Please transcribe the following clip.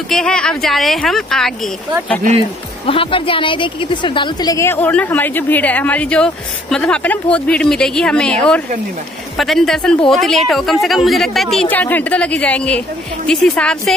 चुके हैं, अब जा रहे हैं हम आगे, वहाँ पर जाना है। देखिए कितने श्रद्धालु चले गए और ना हमारी जो भीड़ है, हमारी जो मतलब वहाँ पे ना बहुत भीड़ मिलेगी हमें और पता नहीं दर्शन बहुत ही लेट हो, कम से कम मुझे लगता है 3-4 घंटे तो लग ही जाएंगे जिस हिसाब से।